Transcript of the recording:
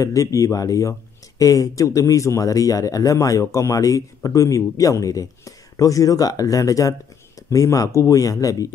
လစ်ပြေပါလေရော။အဲကျုပ်သမီးဆိုမှတတိရတယ်အလက်မရောကောင်မလေးမတွေးမိဘူးပျောက်နေတယ်။ဒေါ်ရွှေတို့ကအလံတကြားမေးမကိုဘိုးရန်လှက်ပြီး။